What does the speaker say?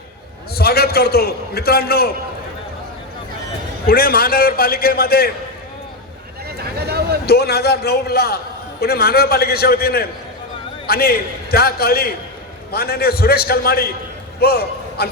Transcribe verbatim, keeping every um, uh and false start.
स्वागत करतो. मित्रांनो, पुणे महानगरपालिकेमध्ये दोन हजार नऊला पुणे महानगरपालिकेच्या वतीने आणि त्या काळी माननीय सुरेश कलमाडी व.